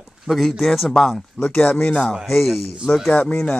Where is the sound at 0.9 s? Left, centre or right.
Centre.